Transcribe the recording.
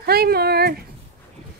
Hi, Mar.